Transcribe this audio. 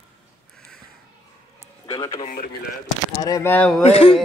गलत नंबर मिला है। अरे मैं हुए।